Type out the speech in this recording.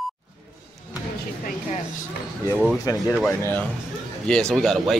She's paying cash. Yeah, well, we finna get it right now. Yeah, so we gotta wait.